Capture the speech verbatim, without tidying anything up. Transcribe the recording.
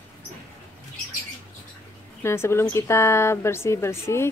Nah, sebelum kita bersih-bersih,